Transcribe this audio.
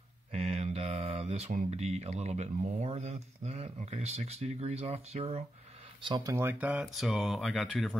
And this one would be a little bit more than that. Okay, 60 degrees off zero, something like that. So I got two different